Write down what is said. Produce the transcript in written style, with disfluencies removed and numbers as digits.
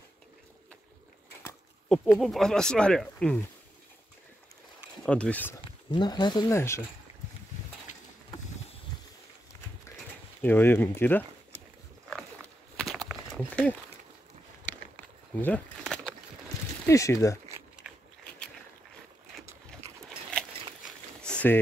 Op, op, op, azt várjál! Add vissza. Na, látod, leesett. Jó, jövünk ide. Oké. Ide. És ide. Szép.